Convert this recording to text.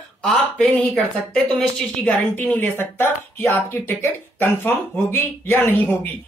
आप पे नहीं कर सकते तो मैं इस चीज की गारंटी नहीं ले सकता कि आपकी टिकट कंफर्म होगी या नहीं होगी।